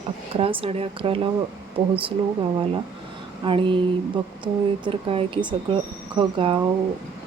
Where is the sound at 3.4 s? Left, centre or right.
Centre.